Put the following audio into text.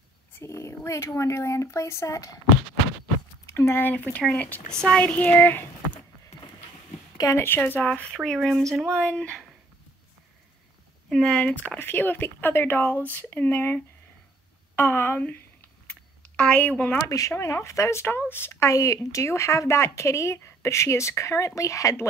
Let's see, Way to Wonderland playset. And then if we turn it to the side here, again, it shows off three rooms in one. And then it's got a few of the other dolls in there. I will not be showing off those dolls. I do have that kitty, but she is currently headless.